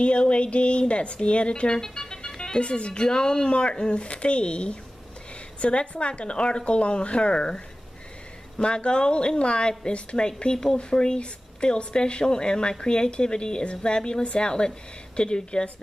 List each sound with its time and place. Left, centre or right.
0.0 s a woman's voice: left